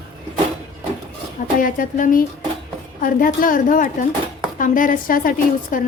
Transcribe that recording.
आता याच्यातलं मी अर्ध्यातलं अर्धं वाटण तांबड्या रश्श्यासाठी यूज करणार.